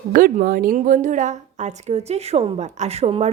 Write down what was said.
Good morning বন্ধুরা, আজকে হচ্ছে সোমবার, আর সোমবার।